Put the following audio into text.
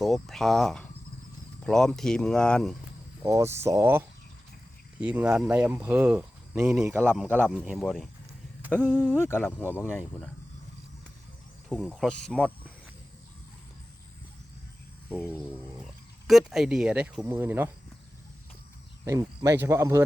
ภา พร้อมทีมงานอส ทีมงานในอำเภอ นี่นี่กะหล่ำกะหล่ำเห็นบ่นี่ เออกะหล่ำหัวบางไงพุ่นนะ ทุ่งคอสมอส โอ้ เกิดไอเดียได้คู่มือนี่เนาะ ไม่เฉพาะอำเภอ